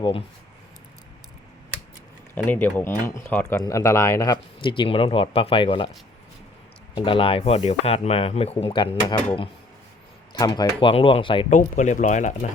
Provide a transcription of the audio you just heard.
ผม อันนี้เดี๋ยวผมถอดก่อนอันตรายนะครับ ที่จริงมันต้องถอดปลั๊กไฟก่อนละ อันตรายเพราะเดี๋ยวพลาดมาไม่คุ้มกันนะครับผม ทำไขควงร่วงใส่ตุ๊บก็เรียบร้อยละนะครับ